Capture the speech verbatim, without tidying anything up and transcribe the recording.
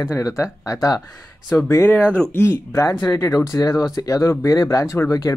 ಅಂತ ಇರುತ್ತೆ, ಆಯಿತಾ? ಸೊ ಬೇರೆ ಏನಾದರೂ ಈ branch related doubts ಇದೆ ಅಥವಾ ಯಾವ್ದಾದ್ರು ಬೇರೆ ಬ್ರಾಂಚ್ಗಳ ಬಗ್ಗೆ.